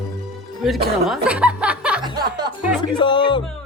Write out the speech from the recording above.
왜 이렇게 나와? 손숙이상.